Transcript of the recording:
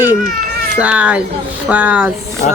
3, 4, 5।